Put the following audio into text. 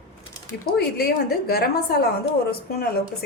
இப்போது இதுலேயே வந்து கரம் மசாலா வந்து ஒரு ஸ்பூன் அளவுக்கு.